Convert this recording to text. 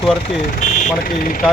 వరకు మనకి ఈ.